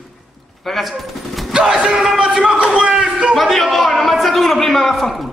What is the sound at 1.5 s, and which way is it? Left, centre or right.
Speech, centre.